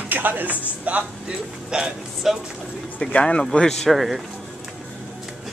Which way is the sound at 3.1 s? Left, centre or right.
Left.